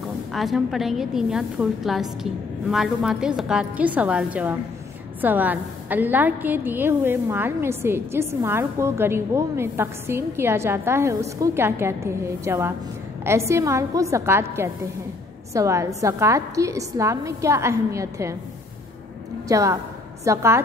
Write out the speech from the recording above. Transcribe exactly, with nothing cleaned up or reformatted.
आज हम पढ़ेंगे दीनियात फोर्थ क्लास की मालूमात ज़कात के सवाल जवाब। सवाल, अल्लाह के दिए हुए माल में से जिस माल को गरीबों में तकसीम किया जाता है उसको क्या कहते हैं? जवाब, ऐसे माल को ज़कात कहते हैं। सवाल, ज़कात की इस्लाम में क्या अहमियत है? जवाब, ज़कात।